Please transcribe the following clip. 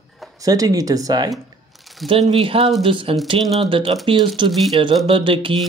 Setting it aside. Then we have this antenna that appears to be a rubber ducky.